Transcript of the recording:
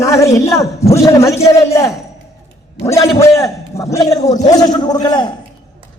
நாகரிகம் எல்லாம் புருஷனை மதிக்கவே இல்லை. முன்னாடி போய் பிள்ளைங்களுக்கு ஒரு தோசை சுட்டு கொடுக்கல.